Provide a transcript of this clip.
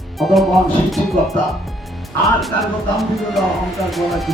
অত মহান সৃষ্টিকর্তা, আর কারো দাম দিবে না, অহংকার করা।